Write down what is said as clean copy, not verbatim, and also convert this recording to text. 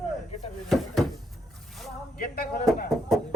গেটটা খোলেন না।